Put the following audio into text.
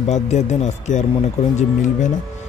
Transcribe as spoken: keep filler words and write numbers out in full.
বাদ দিয়ে দেন, আজকে আর মনে করেন যে মিলবে না।